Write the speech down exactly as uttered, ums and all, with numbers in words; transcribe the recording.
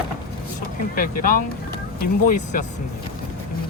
쇼핑백이랑 인보이스였습니다.